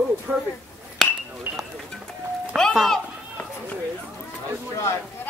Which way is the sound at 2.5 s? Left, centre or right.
Centre.